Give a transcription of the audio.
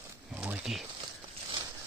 О, який.